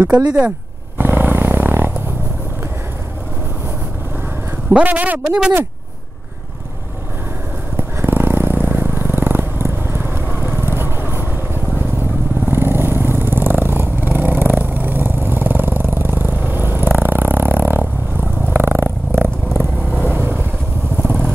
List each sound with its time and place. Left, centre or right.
0.0 s speech: right
0.9 s a sound: right
4.6 s speech: right
7.7 s vehicle: right
12.4 s a sound: right
18.5 s purr: right
19.9 s vehicle: right